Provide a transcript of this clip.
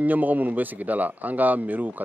Ɲɛmɔgɔ minnu bɛ sigida la, an ka mairies ka.